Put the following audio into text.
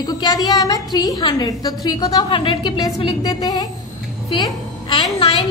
देखो क्या दिया है हमें 300, तो 3 को तो हम 100 के प्लेस में लिख देते हैं। फिर एंड 9।